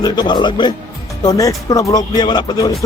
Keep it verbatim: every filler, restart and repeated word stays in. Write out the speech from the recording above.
ভালো লাগবে। তো নেক্সট কোনো ব্লগ নিয়ে আবার আপনাদের মাঝে।